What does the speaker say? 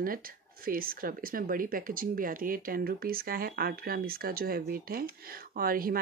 Face scrub. इसमें बड़ी packaging भी आती है, 10 रुपीज़ का है, 8 ग्राम इसका जो है वेट है। और।